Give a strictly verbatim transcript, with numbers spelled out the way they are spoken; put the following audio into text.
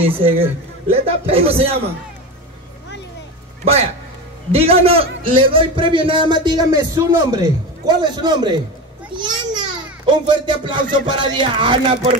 Dice, le da pena. ¿Cómo se llama? Vaya, díganos, le doy premio nada más, dígame su nombre. ¿Cuál es su nombre? Diana. Un fuerte aplauso para Diana, por